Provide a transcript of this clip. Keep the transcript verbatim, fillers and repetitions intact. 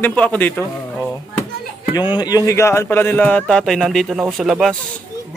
Din po ako dito. Oo. Yung yung higaan pala nila tatay nandito na ako sa labas.